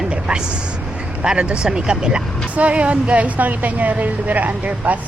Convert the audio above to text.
Underpass. Para doon sa may kabila. So, yun guys, nakita nyo yung railway underpass.